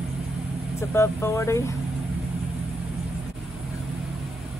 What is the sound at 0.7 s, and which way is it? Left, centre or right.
Speech, centre.